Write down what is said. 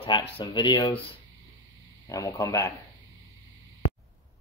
Attach some videos and we'll come back.